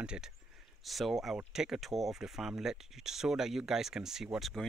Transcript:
So I will take a tour of the farm so that you guys can see what's going.